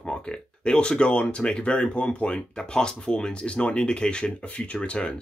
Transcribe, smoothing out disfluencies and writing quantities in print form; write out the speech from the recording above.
Market. They also go on to make a very important point that past performance is not an indication of future returns.